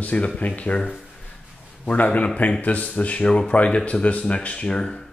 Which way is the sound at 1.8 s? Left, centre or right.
Left.